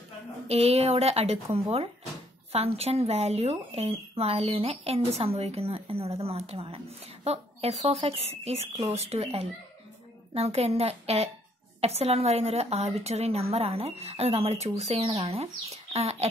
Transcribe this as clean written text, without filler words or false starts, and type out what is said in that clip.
എയോട് അടുക്കുമ്പോൾ ഫങ്ഷൻ വാല്യൂവിന് എന്ത് സംഭവിക്കുന്നു എന്നുള്ളത് മാത്രമാണ്. അപ്പോൾ f of x is close to L. നമുക്ക് എന്താ, എപ്സിലോൺ പറയുന്നൊരു ആർബിട്രറി നമ്പറാണ്, അത് നമ്മൾ ചൂസ് ചെയ്യണതാണ്.